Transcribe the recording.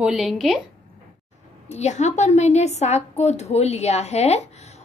लेंगे। यहाँ पर मैंने साग को धो लिया है।